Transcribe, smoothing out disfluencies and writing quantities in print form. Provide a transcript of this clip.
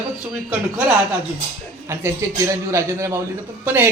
सगळी कणखर आहात अजून. आणि त्यांचे चिरंजीव राजेंद्र माऊलीनं पण पण हे.